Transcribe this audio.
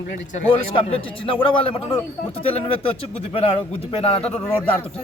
Police complaint ఇచ్చినా కూడా వాళ్ళు ఏమంటున్నారు, గుర్తు తెలియని వ్యక్తి వచ్చి గుద్దిపోయినాడు అంటే రోడ్డు దాటుతుంటే.